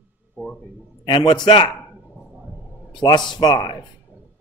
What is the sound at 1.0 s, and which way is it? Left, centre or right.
Mantra, left.